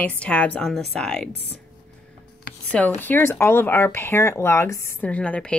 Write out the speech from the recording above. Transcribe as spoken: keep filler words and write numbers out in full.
Nice tabs on the sides. So here's all of our parent logs. There's another page.